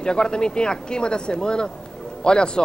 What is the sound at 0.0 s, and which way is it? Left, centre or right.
A man's voice, left.